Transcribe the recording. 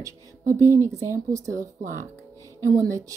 But being examples to the flock. And when the